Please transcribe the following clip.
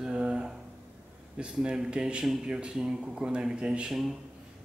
This navigation built-in Google Navigation.